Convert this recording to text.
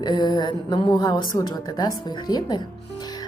Не могла осуджувати, да, своїх рідних.